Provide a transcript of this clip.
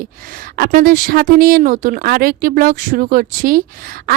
আপনাদের সাথে নিয়ে নতুন আরও একটি ব্লগ শুরু করছি।